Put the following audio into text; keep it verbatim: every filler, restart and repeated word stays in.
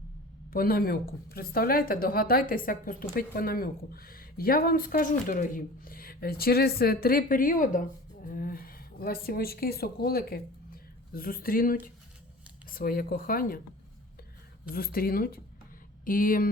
По намёку. Представляєте, догадайтесь, як поступити по намёку. Я вам скажу, дорогі, е, через е, три періоди е, ластівочки і соколики зустрінуть своє кохання, зустрінуть. І.